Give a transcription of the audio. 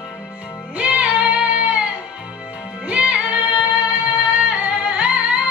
Nie! Nie!